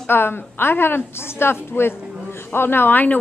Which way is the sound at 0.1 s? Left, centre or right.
Left.